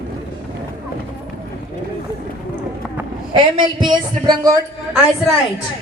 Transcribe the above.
MLPS Triprangode, eyes right.